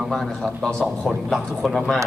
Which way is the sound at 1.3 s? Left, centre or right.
Centre.